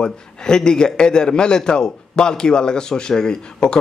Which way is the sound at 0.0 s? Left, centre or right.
Centre.